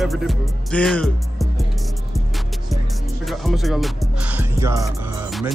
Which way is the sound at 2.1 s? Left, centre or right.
Centre.